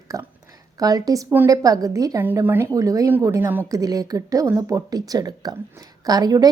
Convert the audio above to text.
കാൽ ടീസ്പൂണിന്റെ പകുതി 2 മണി ഉലുവയും കൂടി നമുക്കിതിലേക്കിട്ട് ഒന്ന് പൊട്ടിച്ചെടുക്കാം. കറിയുടെ